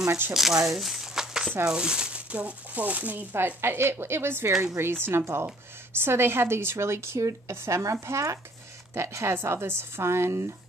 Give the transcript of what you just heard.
Much it was, so don't quote me, but it was very reasonable. So they had these really cute ephemera pack that has all this fun.